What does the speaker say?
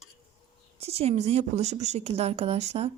Çiçeğimizin yapılışı bu şekilde arkadaşlar.